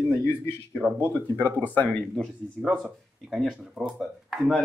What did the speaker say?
USB-шечки работают, температура, сами видите, до 60 градусов. И, конечно же, просто финальный.